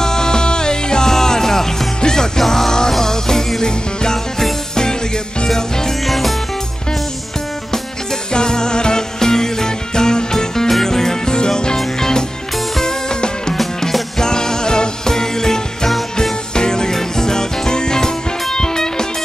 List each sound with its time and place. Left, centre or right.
0.0 s music: left
6.0 s music: centre
7.7 s music: left